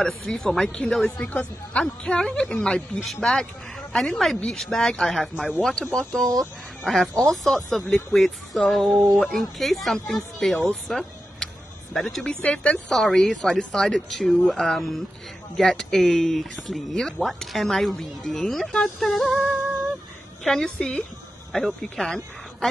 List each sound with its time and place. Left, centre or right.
0.0 s a woman's voice: centre
8.9 s speech: right
9.2 s speech: centre
12.4 s speech: centre
12.9 s a woman's voice: centre
20.4 s a woman's voice: centre